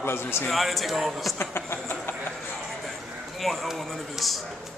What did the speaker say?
Lesnar team. No, I didn't take all of his stuff. I don't want none of his.